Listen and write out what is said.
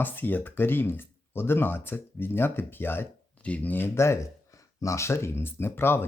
Нас є така рівність. 11 відняти 5 дорівнює 9. Наша рівність неправильна.